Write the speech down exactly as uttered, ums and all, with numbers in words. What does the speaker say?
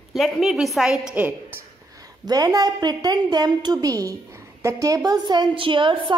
Let me recite it. When I pretend them to be, the tables and chairs.